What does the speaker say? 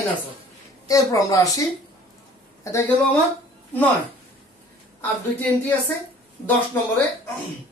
Minus. এরপর আমরা আসি, এটা গেল আমার 9, আর দুইটি এন্ট্রি আছে 10 নম্বরে।